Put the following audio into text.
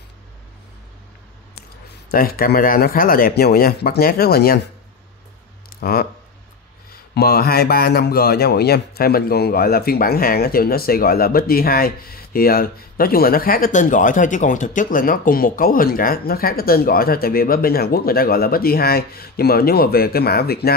Đây, camera nó khá là đẹp nha mọi người nha, bắt nét rất là nhanh. Đó. M23 5G nha mọi người nha, hay mình còn gọi là phiên bản Hàn thì nó sẽ gọi là Buddy 2. Thì nói chung là nó khác cái tên gọi thôi, chứ còn thực chất là nó cùng một cấu hình cả, nó khác cái tên gọi thôi. Tại vì ở bên Hàn Quốc người ta gọi là Buddy 2, nhưng mà nếu mà về cái mã Việt Nam.